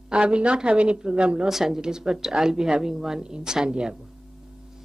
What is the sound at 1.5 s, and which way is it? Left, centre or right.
Speech, centre.